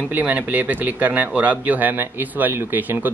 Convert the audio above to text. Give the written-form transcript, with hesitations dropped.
simply मैंने play पे click करना है और अब जो है मैं इस वाली लोकेशन को